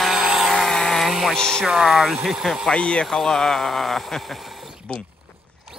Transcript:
Мощаль! Поехала! Бум.